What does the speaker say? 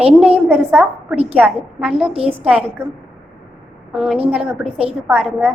எண்ணெயும் பெருசாக பிடிக்காது, நல்ல டேஸ்ட்டாக இருக்கும். நீங்களும் இப்படி செய்து பாருங்கள்.